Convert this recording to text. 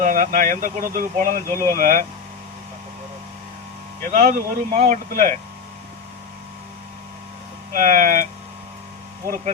நான் எந்த கூட்டத்துக்கு போனாலும் சொல்லுவாங்க, ஏதாவது ஒரு மாவட்டத்தில் ஒரு.